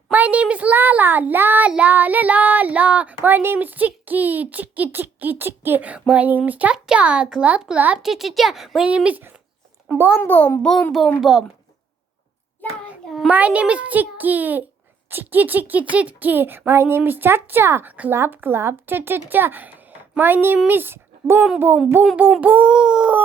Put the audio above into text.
My name is Lala, La La La La La. My name is Chicky, Chicky, Chicky, Chicky. My name is Cha Cha, Club Club, Cha Cha Cha. My name is Bom Bom Bom Bom Bom. My name is Chicky, Chicky, Chicky, Chicky. My name is Cha Cha, Club Club, Cha Cha Cha. My name is Boom Boom Boom Boom Boom.